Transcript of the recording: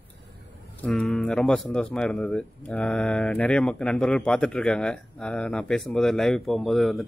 ரொம்ப சந்தோஷமாக இருந்தது. நிறைய மக்கள் நண்பர்கள் பார்த்துட்ருக்காங்க. நான் பேசும்போது லைவ் போகும்போது வந்து.